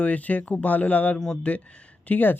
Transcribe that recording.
রয়েছে খুব ভালো লাগার মধ্যে, ঠিক আছে।